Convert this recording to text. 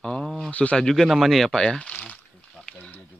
Oh, susah juga namanya ya Pak ya. Susah kayunya juga.